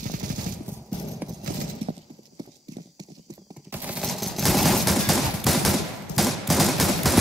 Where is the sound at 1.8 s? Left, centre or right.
Centre.